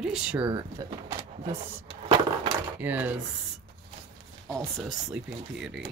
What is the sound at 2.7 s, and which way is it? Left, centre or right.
Speech, centre.